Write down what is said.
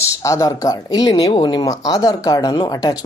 Aadhaar card. ಇಲ್ಲಿ ನೀವು ನಿಮ್ಮ ಆಧಾರ್ ಕಾರ್ಡ್ ಅನ್ನು ಅಟ್ಯಾಚ್.